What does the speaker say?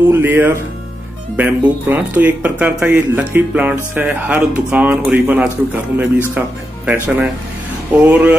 Layer bamboo plant. तो एक प्रकार का ये लकी प्लांट्स है, हर दुकान और इवन आजकल घरों में भी इसका फैशन है। और